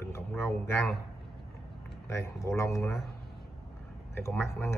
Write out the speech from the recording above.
Từng cọng râu răng. Đây bộ lông của nó, đây con mắt nó.